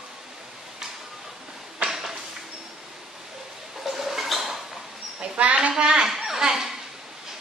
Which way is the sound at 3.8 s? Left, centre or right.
Centre.